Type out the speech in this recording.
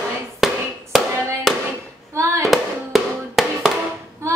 5 6 7 8 1 2 3 4.